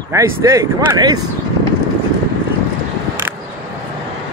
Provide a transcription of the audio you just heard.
Nice day. Come on, Ace.